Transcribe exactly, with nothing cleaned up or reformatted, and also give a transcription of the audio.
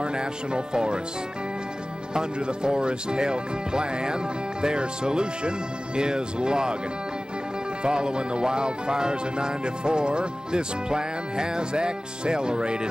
National forests. Under the Forest Health Plan, their solution is logging. Following the wildfires of ninety-four, this plan has accelerated.